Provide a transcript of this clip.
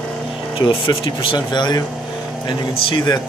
to a 50% value, and you can see that